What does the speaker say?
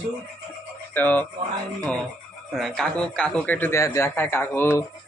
তো হ্যাঁ, কাকুকে একটু দেখায় কাকু।